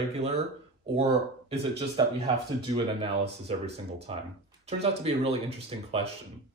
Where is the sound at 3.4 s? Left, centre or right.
Right.